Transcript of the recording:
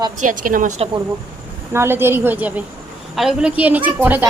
ভাবছি আজকে নামাজটা পড়বো, নাহলে দেরি হয়ে যাবে। আর ওইগুলো কি এনেছি পরে।